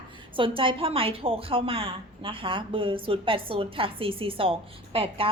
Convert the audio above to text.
สนใจผ้าไหมโทรเข้ามานะคะ เบอร์ 080 ค่ะ 442 89